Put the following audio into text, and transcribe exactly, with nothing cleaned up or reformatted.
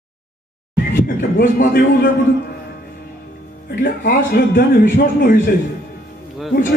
કે બસમાં તો એવું છે બધું. એટલે આ શ્રદ્ધા અને વિશ્વાસનો વિષય છે. તુલસી.